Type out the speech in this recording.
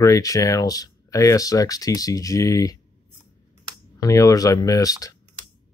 Great channels. ASX TCG. Any others I missed?